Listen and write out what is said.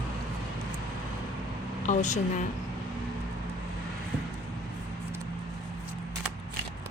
เอาชนะ